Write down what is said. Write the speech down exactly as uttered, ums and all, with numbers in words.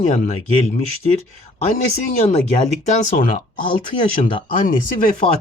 Yanına gelmiştir. Annesinin yanına geldikten sonra altı yaşında annesi vefat